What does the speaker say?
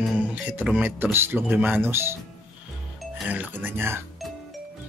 Heterometrus longimanus. Ayan, laki na niya.